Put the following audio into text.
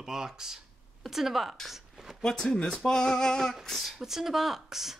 Box. What's in the box? What's in this box? What's in the box?